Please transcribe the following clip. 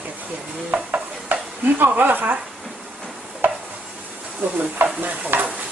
กระเทียมนี่ ออกแล้วเหรอคะ ลูกมันผัดมากของ